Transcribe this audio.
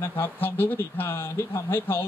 นะครับทำทุกวิถีทางที่ทำให้เขา